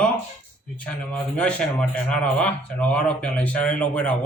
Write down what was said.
နော်။ ဒီ channel မှာ သူများ channel မှာ တင်ထားတာပါ။ ကျွန်တော်ကတော့ ပြန်လည် sharing လုပ်ပေးတာပေါ့။